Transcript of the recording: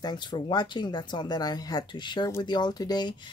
Thanks for watching. That's all that I had to share with y'all today.